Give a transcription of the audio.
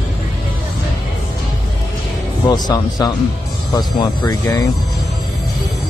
A little something something, plus one free game.